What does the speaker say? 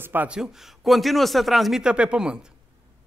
Spațiu, continuă să transmită pe Pământ.